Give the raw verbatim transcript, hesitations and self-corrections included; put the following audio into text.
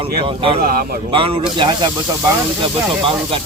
બાણું રૂપિયા હાચા બસો બાણું રૂપિયા બસો બાણું રૂપિયા.